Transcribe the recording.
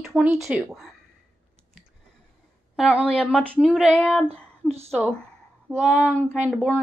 22. I don't really have much new to add. Just a long, kind of boring.